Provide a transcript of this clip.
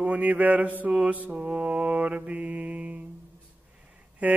Universus orbis.